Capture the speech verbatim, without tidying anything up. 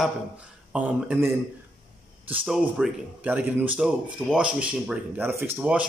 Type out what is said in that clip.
Um, and then the stove breaking, gotta get a new stove. The washing machine breaking, gotta fix the washing